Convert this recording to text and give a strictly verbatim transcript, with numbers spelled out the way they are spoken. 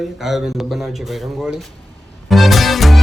કાવ્યાબેન તો બનાવે છે ભાઈ રંગોળી.